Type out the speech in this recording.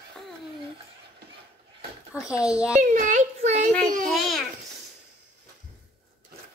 Bye. Okay, yeah. My present. My pants.